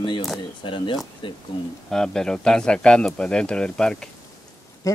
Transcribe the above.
Medio se zarandeó, Ah, pero están sacando pues dentro del parque.